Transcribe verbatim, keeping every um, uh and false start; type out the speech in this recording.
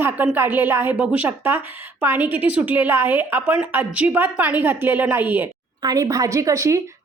झाकण काढलेलं आहे. बघू शकता पाणी किती सुटलेलं आहे. आपण अजिबात पाणी घातलेलं नाही आहे आणि भाजी कशी.